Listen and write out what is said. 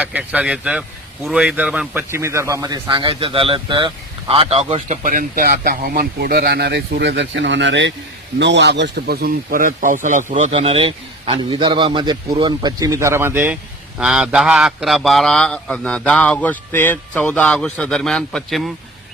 लक्षात घ्यायचं. पूर्व विदर्भ आणि पश्चिम विदर्भामध्ये सांगायचं झालं तर 8 ऑगस्ट पर्यंत आता हवामान कोरडं राहणार आहे, सूर्यदर्शन होणार आहे. 9 ऑगस्ट पासून परत पावसाला सुरुवात होणार आहे. आणि विदर्भामध्ये पूर्व आणि पश्चिम विदर्भामध्ये 10, 11, 12, 10 ऑगस्ट ते 14 ऑगस्ट दरम्यान पश्चिम.